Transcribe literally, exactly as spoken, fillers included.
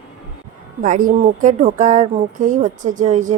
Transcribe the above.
বাড়ির মুখে ঢোকার মুখেই হচ্ছে যে ওই যে।